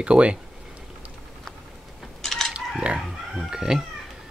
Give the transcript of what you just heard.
Away. There. Okay.